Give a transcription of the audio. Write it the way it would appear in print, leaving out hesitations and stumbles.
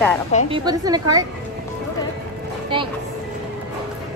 That, okay? Can you put this in the cart? Okay. Thanks.